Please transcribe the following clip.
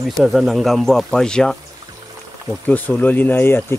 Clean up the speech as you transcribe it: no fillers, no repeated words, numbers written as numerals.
Biso aza na ngambo ya Paja, oki osololi na ye.